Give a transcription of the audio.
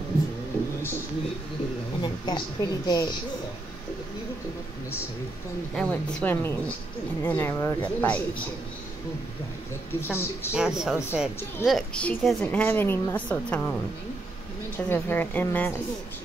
And I've got pretty legs. I went swimming and then I rode a bike. Some asshole said, "Look, she doesn't have any muscle tone because of her MS."